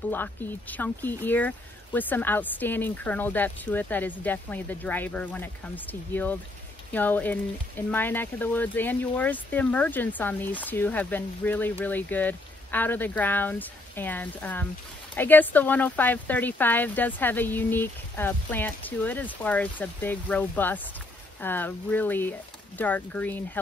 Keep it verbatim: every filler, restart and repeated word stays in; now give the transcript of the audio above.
Blocky, chunky ear with some outstanding kernel depth to it. That is definitely the driver when it comes to yield. You know, in, in my neck of the woods and yours, the emergence on these two have been really, really good out of the ground. And um, I guess the one oh five thirty-five does have a unique uh, plant to it as far as a big, robust, uh, really dark green, healthy.